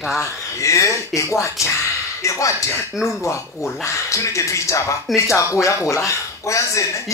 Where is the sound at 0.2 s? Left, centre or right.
Left.